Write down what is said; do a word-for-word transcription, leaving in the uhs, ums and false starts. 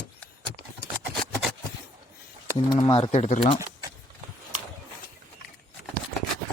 இன்னும் நம்ம அறுத்து எடுத்துடலாம்.